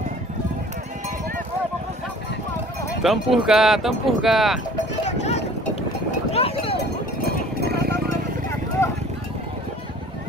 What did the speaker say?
Tamo por cá, tamo por cá.